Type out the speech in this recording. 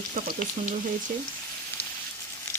কত সুন্দর হয়েছে।